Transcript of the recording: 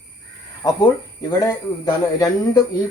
അപ്പോൾ ഇവിടെ രണ്ട് ഈ